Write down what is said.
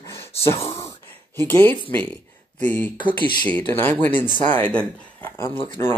So he gave me the cookie sheet, and I went inside, and I'm looking around.